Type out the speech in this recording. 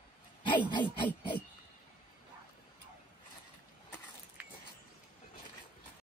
Hey, hey, hey, hey.